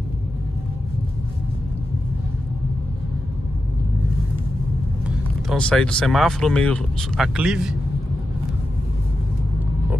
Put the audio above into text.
Então saí do semáforo meio aclive. Vou